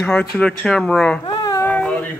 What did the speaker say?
Hi to the camera. Hi.